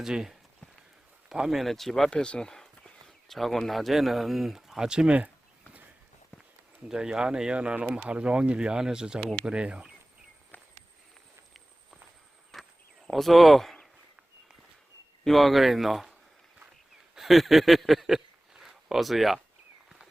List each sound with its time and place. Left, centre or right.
0.0 s speech: centre
2.0 s speech: centre
6.8 s speech: centre
12.5 s a sound: centre
13.1 s speech: centre
15.2 s speech: centre
17.2 s a sound: centre